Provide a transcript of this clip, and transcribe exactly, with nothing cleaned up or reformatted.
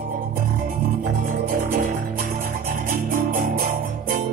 (no speech)